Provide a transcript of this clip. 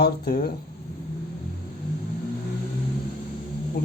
Artı.